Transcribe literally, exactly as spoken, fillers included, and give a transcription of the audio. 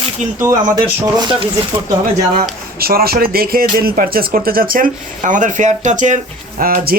কিন্তু আমাদের শোরুমটা ভিজিট করতে হবে। যারা সরাসরি দেখে দেন পারচেস করতে চাচ্ছেন, আমাদের ফেয়ার টাচের যে।